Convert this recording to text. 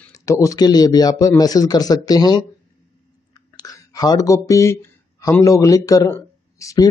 तो उसके लिए भी आप मैसेज कर सकते हैं। हार्ड कॉपी हम लोग लिख कर स्पीड।